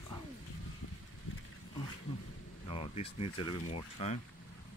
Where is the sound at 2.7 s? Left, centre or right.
Centre.